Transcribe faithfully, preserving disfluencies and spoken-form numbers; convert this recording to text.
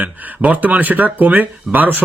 বর্তমানে সেটা কমে বারো।